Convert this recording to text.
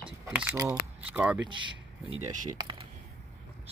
Take this off. It's garbage. You don't need that shit.